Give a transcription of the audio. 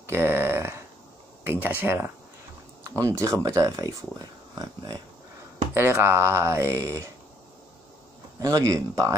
嘅警察車啦。我唔知佢係咪真係飛虎嘅，係唔係？呢架係應該原版。